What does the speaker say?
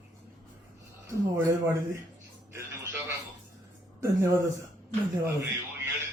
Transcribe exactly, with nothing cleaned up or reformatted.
ತುಂಬ ಒಳ್ಳೇದು ಮಾಡಿದ್ರಿ. ಜಲ್ದಿ ಹುಷಾರಾಗು. ಧನ್ಯವಾದ ಸರ್, ಧನ್ಯವಾದ. ಇವ್ರಿಗೆ.